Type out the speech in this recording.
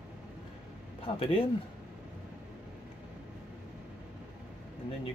Pop it in, and then you